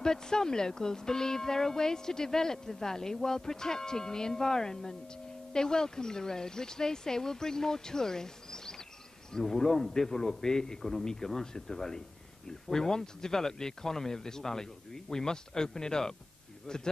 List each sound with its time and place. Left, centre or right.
0.0 s speech: centre